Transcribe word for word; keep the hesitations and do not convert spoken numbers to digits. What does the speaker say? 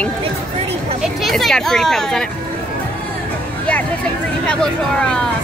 It's Fruity Pebbles. It tastes like, It's got Fruity Pebbles on it. Yeah, it tastes like Fruity Pebbles or uh,